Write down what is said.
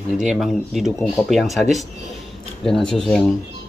Jadi emang didukung kopi yang sadis dengan susu yang